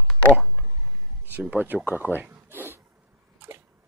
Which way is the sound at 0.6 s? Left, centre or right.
Centre.